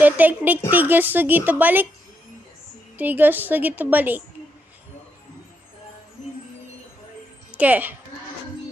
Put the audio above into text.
Teknik tiga segi terbalik. Tiga segi terbalik. Okey.